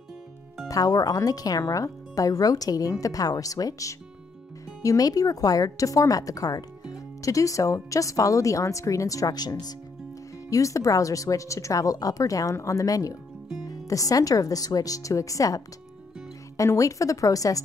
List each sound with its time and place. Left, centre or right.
0.7 s speech: left
10.5 s speech: left